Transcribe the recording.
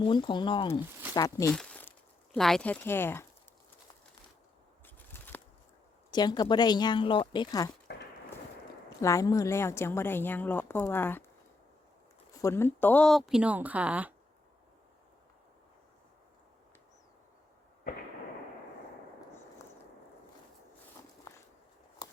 มูลของน้องสัตว์นี่ หลายแท้ๆ เจียงก็บ่ได้ย่างเลาะเด้ค่ะ หลายมื้อแล้วเจียงบ่ได้ย่างเลาะเพราะว่า ฝนมันตกพี่น้องค่ะ